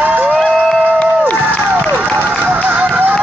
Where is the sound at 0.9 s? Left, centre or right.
Left.